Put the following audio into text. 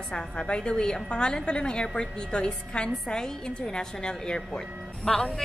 Osaka. By the way, ang pangalan pala ng airport dito is Kansai International Airport. Baon ko.